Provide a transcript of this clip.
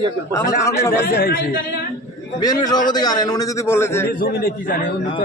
BNP সভাপতি আনেন, উনি যদি বলে যে জমিনে কি জানে উনি তো।